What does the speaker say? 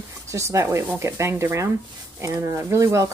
just so that way it won't get banged around. And really well